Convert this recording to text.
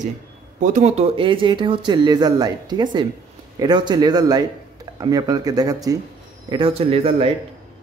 প্রথমত এই যে এটা হচ্ছে লেজার লাইট, ঠিক আছে? এটা হচ্ছে লেজার লাইট, আমি আপনাদেরকে দেখাচ্ছি। এটা হচ্ছে লেজার লাইট।